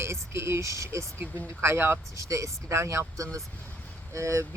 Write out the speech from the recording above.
Eski iş, eski günlük hayat, işte eskiden yaptığınız.